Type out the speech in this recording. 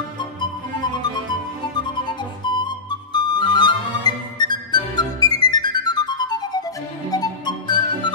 (no speech)